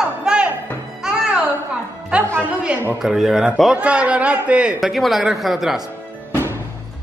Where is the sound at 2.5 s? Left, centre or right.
Centre.